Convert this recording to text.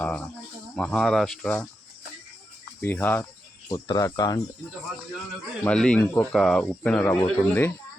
మహారాష్ట్ర, బీహార్, ఉత్తరాఖండ్, మళ్ళీ ఇంకొక ఉప్పెన రాబోతుంది.